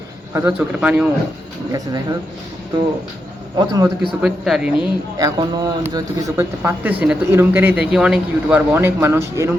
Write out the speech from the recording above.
হয়তো চোখের পানিও গেছে। যাই হোক, তো অত মতো কিছু করতে পারিনি, এখনও যেহেতু কিছু করতে পারতেছি না। তো এরকম করেই দেখি অনেক ইউটিউবার বা অনেক মানুষ এরকম।